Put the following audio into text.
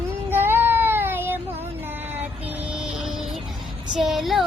Ganga Yamuna Chalo.